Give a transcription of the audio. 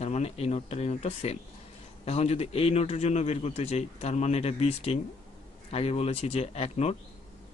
তার মানে এই নোটটার এই নোটটা সেম। এখন যদি এই নোটের জন্য বের করতে চাই, তার মানে এটা বি স্ট্রিং, আগে বলেছি যে এক নোট।